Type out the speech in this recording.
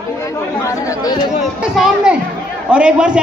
सामने। और एक बार।